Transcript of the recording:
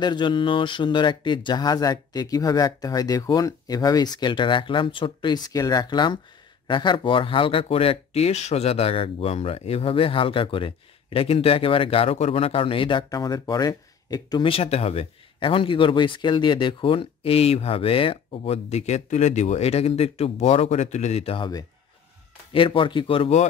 জন্য সুন্দর একটি জাহাজ আঁকতে কিভাবে আঁকতে হয় দেখুন। এভাবে স্কেলটা রাখলাম, ছোট্ট স্কেল রাখলাম। রাখার পর হালকা করে একটি সোজা দাগ আঁকবো আমরা, এভাবে হালকা করে। এটা কিন্তু একেবারে গাঢ় করবো না, কারণ এই দাগটা আমাদের পরে একটু মেশাতে হবে। এখন কি করব, স্কেল দিয়ে দেখুন এইভাবে উপর দিকে তুলে দিব। এটা কিন্তু একটু বড় করে তুলে দিতে হবে। এরপর কি করব,